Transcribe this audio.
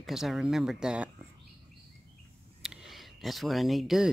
Because I remembered that. That's what I need to do.